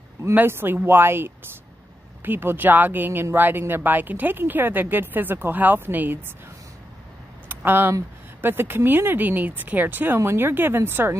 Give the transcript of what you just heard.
Mostly white people jogging and riding their bike and taking care of their good physical health needs. But the community needs care too. And when you're given certain